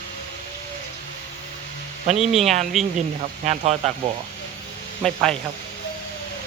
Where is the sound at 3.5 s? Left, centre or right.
Right.